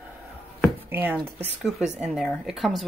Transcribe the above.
And the scoop is in there. It comes